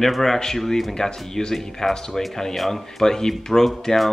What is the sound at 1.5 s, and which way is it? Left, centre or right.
Speech, centre.